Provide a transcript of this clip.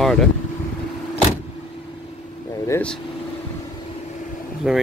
Harder. There it is. Very